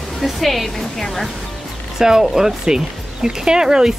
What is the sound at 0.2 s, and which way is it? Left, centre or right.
Speech, centre.